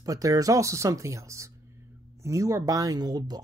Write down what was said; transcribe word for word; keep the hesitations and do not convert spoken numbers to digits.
But there's also something else. When you are buying old books,